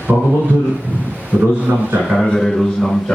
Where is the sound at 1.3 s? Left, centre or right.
Right.